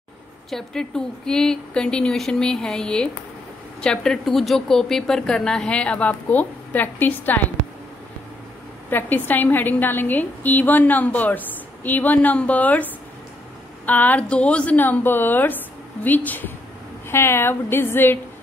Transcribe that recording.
Chapter 2 के continuation में है ये चैप्टर 2 जो कॉपी पर करना है। अब आपको practice time heading डालेंगे। Even numbers. Even numbers are those numbers which have digit.